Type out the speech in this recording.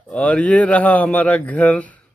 और ये रहा हमारा घर।